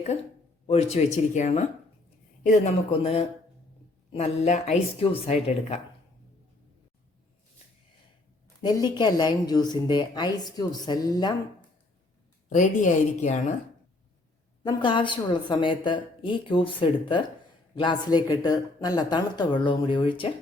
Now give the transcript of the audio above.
ഒഴിച്ചു വെച്ചിരിക്കുകയാണ്. ഇത് നമുക്കൊന്ന് നല്ല ഐസ് ക്യൂബ്സ് ആയിട്ട് എടുക്കാം. നെല്ലിക്ക ലൈം ജ്യൂസിന്റെ ഐസ് ക്യൂബ്സ് എല്ലാം റെഡി ആയിരിക്കുകയാണ്. നമുക്ക് ആവശ്യമുള്ള സമയത്ത് ഈ ക്യൂബ്സ് എടുത്ത് ഗ്ലാസ്സിലേക്കിട്ട് നല്ല തണുത്ത വെള്ളവും കൂടി ഒഴിച്ച്.